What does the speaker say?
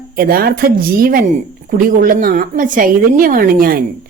യഥാർത്ഥ ജീവൻ കുടികൊള്ളുന്ന ആത്മചൈതന്യമാണ് ഞാൻ.